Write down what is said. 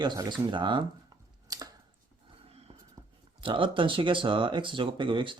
이어서 하겠습니다. 자, 어떤 식에서 x제곱 빼기 5x.